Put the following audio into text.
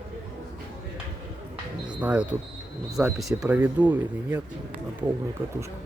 Не знаю, тут в записи проведу или нет на полную катушку.